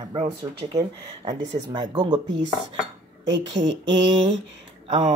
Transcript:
Brown stew chicken, and this is my gungo piece, aka.